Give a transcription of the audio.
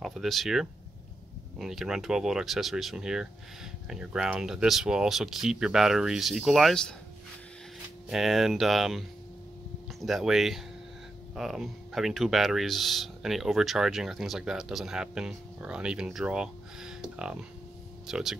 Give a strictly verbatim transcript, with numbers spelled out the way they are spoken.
off of this here. And you can run twelve volt accessories from here and your ground. This will also keep your batteries equalized, and um, that way um, having two batteries, any overcharging or things like that doesn't happen, or uneven draw. Um, so it's a